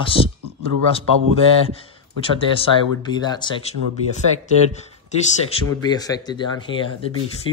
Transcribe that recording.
Little rust bubble there, which I dare say would be that section would be affected. This section would be affected down here. There'd be a few.